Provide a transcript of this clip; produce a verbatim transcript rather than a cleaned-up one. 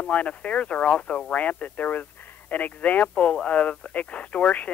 Online affairs are also rampant. There was an example of extortion.